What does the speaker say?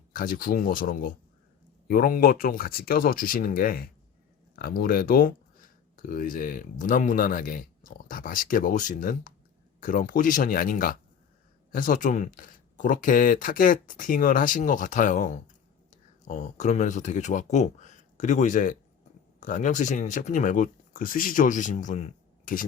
가지 구운 거 저런 거 요런 거 좀 같이 껴서 주시는 게 아무래도 그 이제 무난무난하게 다 맛있게 먹을 수 있는 그런 포지션이 아닌가 해서 좀 그렇게 타겟팅을 하신 것 같아요. 그런 면에서 되게 좋았고, 그리고 이제 그 안경 쓰신 셰프님 말고 그 스시 저어주신 분 계신.